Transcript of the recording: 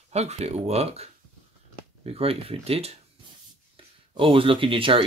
Hopefully it will work. It'd be great if it did. Always look in your charity.